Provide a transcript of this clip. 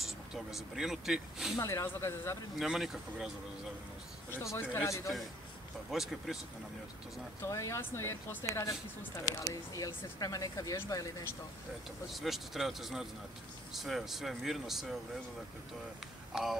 Zbog toga zabrinuti. Ima li razloga za zabrinutost? Nema nikakvog razloga za zabrinutost. Što vojska radi dolje? Pa vojska je prisutna na Mljetu, to znate. To je jasno jer postoje radarski sustavi, ali je li se sprema neka vježba ili nešto? Eto, sve što trebate znati, znate. Sve je mirno, sve je u redu, dakle to je... A